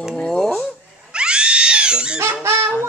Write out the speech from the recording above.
Tomé dos.